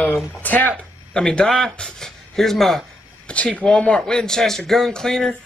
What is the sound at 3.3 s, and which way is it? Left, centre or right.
Speech, centre.